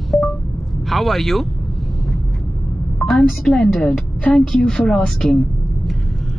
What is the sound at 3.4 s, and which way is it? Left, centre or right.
Speech, centre.